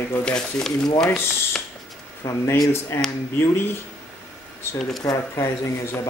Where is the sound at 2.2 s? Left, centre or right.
Left.